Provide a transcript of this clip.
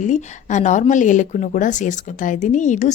ಇಲ್ಲಿ ನಾರ್ಮಲ್ ಏಲಕ್ಕಿನೂ ಕೂಡ ಸೇರಿಸ್ಕೊತಾ ಇದ್ದೀನಿ. ಇದು.